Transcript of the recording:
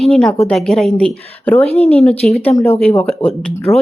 నాకు దగ్గరైంది. రోహిణి నేను జీవితంలోకి ఒక రోజు.